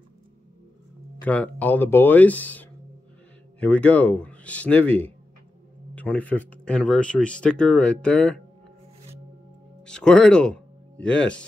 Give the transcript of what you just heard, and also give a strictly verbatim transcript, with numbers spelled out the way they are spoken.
Got all the boys. Here we go. Snivy. twenty-fifth anniversary sticker right there. Squirtle. Yes.